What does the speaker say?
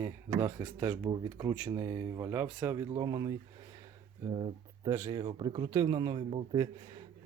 Захист теж був відкручений, валявся, відломаний. Теж я його прикрутив на нові болти.